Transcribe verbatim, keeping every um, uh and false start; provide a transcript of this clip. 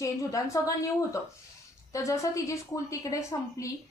Change होतं आणि सगळं न्यू होतं. तर जसं तिची स्कूल तिकडे संपली.